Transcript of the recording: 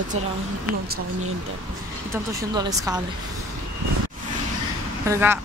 Eccetera, non so niente. Intanto scendo le scale. Raga.